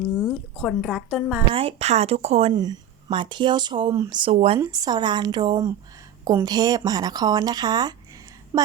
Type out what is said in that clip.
นี้คนรักต้นไม้พาทุกคนมาเที่ยวชมสวนสราญรมย์กรุงเทพมหานครนะคะ